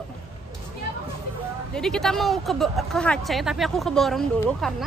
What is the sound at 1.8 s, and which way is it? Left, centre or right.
Speech, centre.